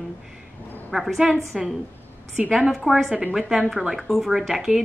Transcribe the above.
represents and see them, of course. I've been with them for like over a decade.